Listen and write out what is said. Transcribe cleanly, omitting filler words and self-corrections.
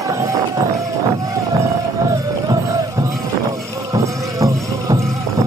(no speech)